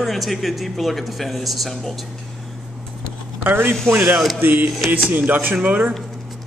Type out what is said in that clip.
We're going to take a deeper look at the fan disassembled. I already pointed out the AC induction motor.